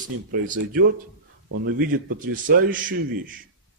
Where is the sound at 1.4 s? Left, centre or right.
Right.